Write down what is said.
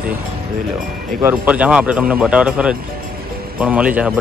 જોઈ લો, એકવાર ઉપર જાઓ આપણે, તમને બતાવો તો ખરા જ, પણ મળી જાય.